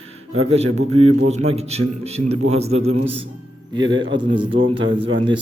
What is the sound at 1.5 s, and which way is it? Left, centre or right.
A man's voice, right.